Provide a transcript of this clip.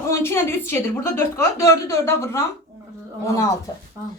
12 ilə də 3 gedir. Burada 4 qalır. 4-ü 4-ə vururam. 16.